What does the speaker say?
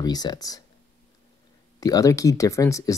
Resets. The other key difference is